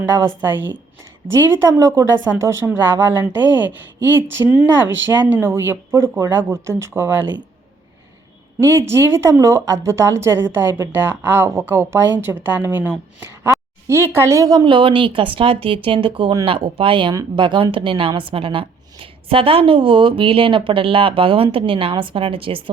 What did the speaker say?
వస్తాయి. జీవితంలో కూడా సంతోషం రావాలంటే ఈ చిన్న విషయాన్ని నువ్వు ఎప్పుడు కూడా గుర్తుంచుకోవాలి. నీ జీవితంలో అద్భుతాలు జరుగుతాయి బిడ్డ. ఆ ఒక ఉపాయం చెబుతాను విను. ఈ కలియుగంలో నీ కష్టాలు తీర్చేందుకు ఉన్న ఉపాయం భగవంతుని నామస్మరణ. సదా నువ్వు వీలైనప్పుడల్లా భగవంతుని నామస్మరణ చేస్తూ.